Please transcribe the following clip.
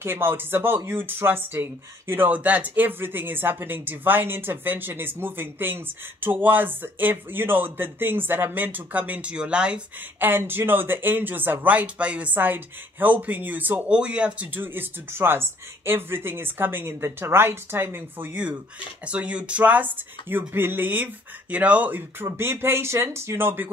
Came out. It's about you trusting, you know, that everything is happening. Divine intervention is moving things towards, you know, the things that are meant to come into your life. And, you know, the angels are right by your side helping you. So all you have to do is to trust. Everything is coming in the right timing for you. So you trust, you believe, you know, be patient, you know, because